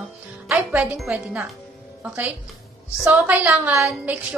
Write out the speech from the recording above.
ay pwedeng-pwede na. Okay? So, kailangan make sure